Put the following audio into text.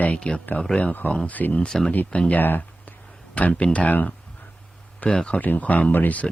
เกี่ยวกับเรื่องของศีลสมาธิปัญญา อันเป็นทาง เพื่อเข้าถึงความบริสุทธิ์